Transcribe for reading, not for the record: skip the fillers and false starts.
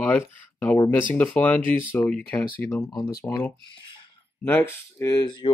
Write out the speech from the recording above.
Now we're missing the phalanges, so you can't see them on this model. Next is